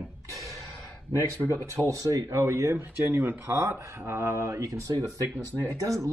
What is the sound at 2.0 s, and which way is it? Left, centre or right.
Speech, right.